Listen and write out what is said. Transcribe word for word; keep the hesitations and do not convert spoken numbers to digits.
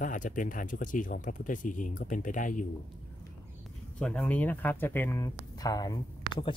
ก็อาจจะเป็นฐานชุกชีของพระพุทธสีหิงก็เป็นไปได้อยู่ ส่วนทางนี้นะครับจะเป็นฐานชุก